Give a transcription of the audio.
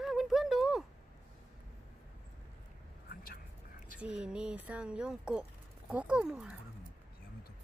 เพื่อนๆดู あんちゃん。 1、2、3、4、5。5個もある。これもやめとく。